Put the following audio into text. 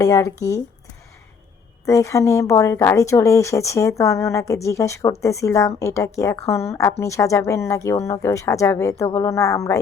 আর কি। তো এখানে বরের গাড়ি চলে এসেছে। তো আমি ওনাকে জিজ্ঞাসা করতেছিলাম, এটা কি এখন আপনি সাজাবেন নাকি অন্য কেউ সাজাবে? তো বললো না, আমরাই।